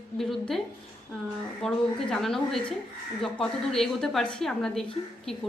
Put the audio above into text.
বিরুদ্ধে বড়বাবুকে জানানো হয়েছে। কতদূর এগোতে পারছি আমরা দেখি কী।